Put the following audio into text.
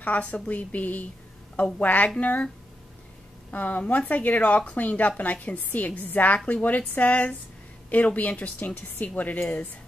Possibly be a Wagner. Once I get it all cleaned up and I can see exactly what it says, it'll be interesting to see what it is.